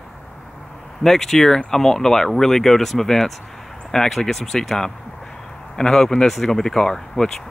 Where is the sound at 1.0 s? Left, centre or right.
Centre.